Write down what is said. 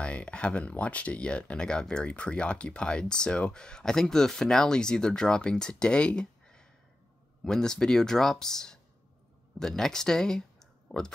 I haven't watched it yet, and I got very preoccupied, so I think the finale's either dropping today, when this video drops, the next day, or the